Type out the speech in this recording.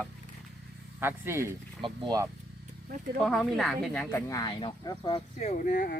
ผักซี่บักบวบ เพราะเฮามีน้ำเฮ็ดหยังกันง่ายเนาะ แล้วฝากเซี่ยวเนี่ย